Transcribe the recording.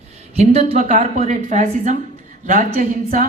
Hindutva corporate fascism, రాజ్యహింస.